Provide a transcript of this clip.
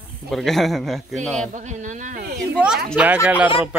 ¿Por qué? Es que no. Sí, porque no, nada. Ya que la ropa.